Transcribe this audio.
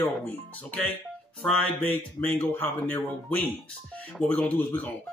Wings, okay? Fried baked mango habanero wings. What we're gonna do is we're gonna